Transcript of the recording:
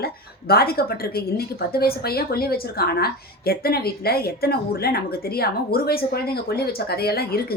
பாதிக்கப்பட்டிருக்கு. இன்னைக்கு 10 வயசு பையன் கொல்லி வச்சிருக்கான். ஆனால் எத்தனை வீட்டில் எத்தனை ஊரில் நமக்கு தெரியாமல் 1 வயசு குழந்தைங்க கொல்லி வச்ச கதையெல்லாம் இருக்குங்க.